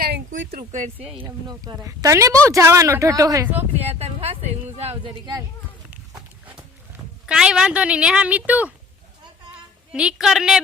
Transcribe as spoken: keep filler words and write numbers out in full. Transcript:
કૂતરું કરશે, એમ ન કરાય. તને બહુ જવાનો ઢટો હે. છોકરી આ તારું હાસે, હું જાઉં જરી ગાલ. કાંઈ વાંધો નહીં નેહા, મીતુ નીકર ને.